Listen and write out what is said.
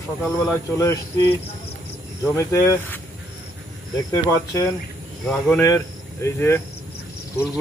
সকালবেলায় চলে এসেছি জমিতে, দেখতে পাচ্ছেন ড্রাগনের এই যে ফুলগুলো।